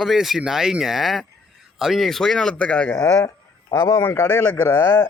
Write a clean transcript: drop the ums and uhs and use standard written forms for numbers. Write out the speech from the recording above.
பரதேசி நாய்ங்க அவங்க சுயநலத்துக்காக அவன் அவன் கடையில் இருக்கிற.